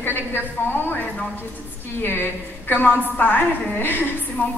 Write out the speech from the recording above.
Collecte de fonds, donc tout ce qui est commanditaire, c'est mon